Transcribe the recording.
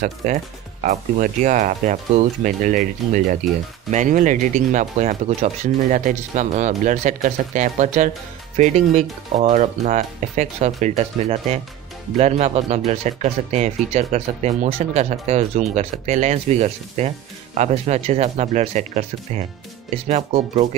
सकते हैं, आपकी मर्जी है। और यहाँ पे आपको कुछ मैनुअल एडिटिंग मिल जाती है। मैनुअल एडिटिंग में आपको यहाँ पे कुछ ऑप्शन मिल जाते हैं जिसमें आप ब्लर सेट कर सकते हैं, aperture, fading mix और अपना इफेक्ट्स और फिल्टर्स मिल जाते हैं। ब्लर में आप अपना ब्लर सेट कर सकते हैं, फीचर कर सकते हैं, मोशन कर सकते हैं और जूम कर सकते हैं, लेंस भी कर सकते हैं। आप इसमें अच्छे से अपना ब्लर सेट कर सकते हैं। इसमें आपको ब्रोके।